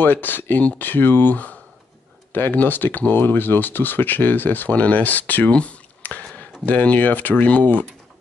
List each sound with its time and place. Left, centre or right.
0.0 s speech: left
2.5 s speech: left
5.5 s speech: left
6.0 s speech: left